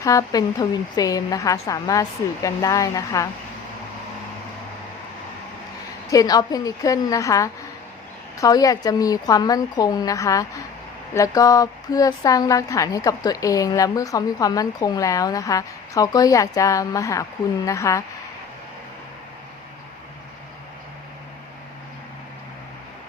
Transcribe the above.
ถ้าเป็น Twin Flame นะคะ สามารถสื่อกันได้นะคะ Ten of Pentacles นะคะ เขาอยากจะมีความมั่นคงนะคะ แล้วก็เพื่อสร้างรากฐานให้กับตัวเอง และเมื่อเขามีความมั่นคงแล้วนะคะ เขาก็อยากจะมาหาคุณนะคะ